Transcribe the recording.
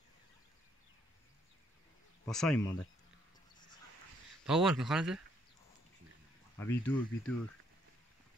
Basayım mı? Tavuk var mı? Hadi. Abi dur bir dur.